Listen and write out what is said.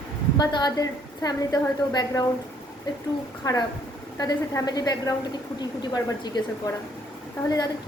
বা তাদের ফ্যামিলিতে হয়তো ব্যাকগ্রাউন্ড একটু খারাপ, তাদের সে ফ্যামিলি ব্যাকগ্রাউন্ডটাকে খুঁটিয়ে খুঁটিয়ে বারবার জিজ্ঞাসা করা, তাহলে তাদের।